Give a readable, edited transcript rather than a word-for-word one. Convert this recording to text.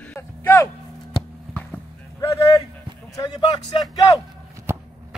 Go! Ready? Don't turn your back, set, go!